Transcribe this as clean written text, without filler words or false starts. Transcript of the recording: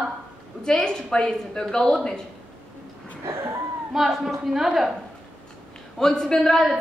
У тебя есть что поесть? А то я голодная чуть. Маш, может, не надо? Он тебе нравится?